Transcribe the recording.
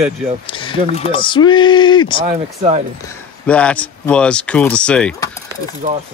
Good, Joe. It's gonna be good. Sweet. I'm excited. That was cool to see. This is awesome.